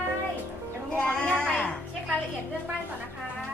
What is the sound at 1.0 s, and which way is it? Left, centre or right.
Child singing, centre.